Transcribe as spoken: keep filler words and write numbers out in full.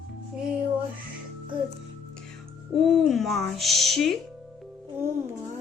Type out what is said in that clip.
Лёшки. У Маші. У.